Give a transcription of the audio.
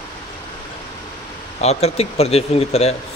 आकृतिक प्रदेशों की तरह।